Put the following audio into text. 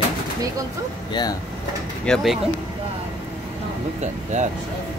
Bacon too? Yeah. You have bacon? Look at that.